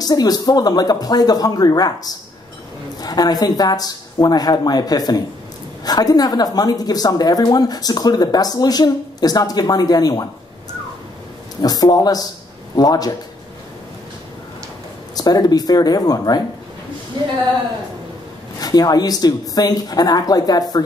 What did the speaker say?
City was full of them like a plague of hungry rats. And I think that's when I had my epiphany. I didn't have enough money to give some to everyone, so clearly the best solution is not to give money to anyone. You know, flawless logic. It's better to be fair to everyone, right? Yeah. You know, I used to think and act like that for